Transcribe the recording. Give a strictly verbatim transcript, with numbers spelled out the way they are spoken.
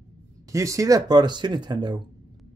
Do you see that brought us to Nintendo?